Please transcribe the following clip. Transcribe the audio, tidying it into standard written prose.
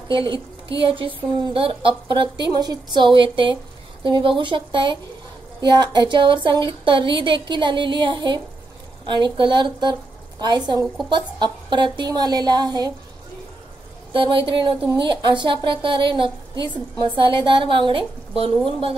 इतकी याची सुंदर अप्रतिम अशी चव येते. तुम्ही बघू शकताय याच्यावर चांगली तर्री देखील आलेली आहे आणि कलर तर काय सांगू, खूपच अप्रतिम आलेला आहे. तर मैत्रिणींनो, तुम्ही अशा प्रकारे नक्कीच मसालेदार बांगडे बनवून बघा.